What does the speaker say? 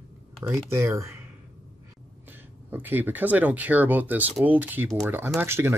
Right there. Okay, because I don't care about this old keyboard, I'm actually going to